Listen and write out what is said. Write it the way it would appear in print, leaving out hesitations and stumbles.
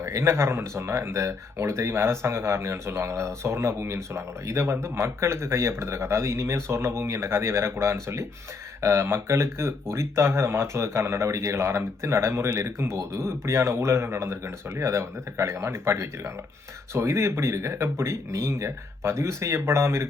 என்ன காரணம்னு சொன்னால், இந்த உங்களுக்கு தெரியும் அரசாங்க காரணின்னு சொல்லுவாங்க, சொர்ண பூமின்னு சொல்லுவாங்க. இதை வந்து மக்களுக்கு கையப்படுத்துறதுக்கு, அதாவது இனிமேல் சொர்ண பூமி என்ற கதையை வரக்கூடாதுன்னு சொல்லி மக்களுக்கு உரித்தாக அதை மாற்றுவதற்கான நடவடிக்கைகள் ஆரம்பித்து நடைமுறையில் இருக்கும்போது இப்படியான ஊழல்கள் நடந்திருக்குன்னு சொல்லி அதை வந்து தற்காலிகமாக நிப்பாட்டி வச்சிருக்காங்க. ஸோ இது எப்படி இருக்கு, எப்படி நீங்கள் பதிவு செய்யப்படாமல்.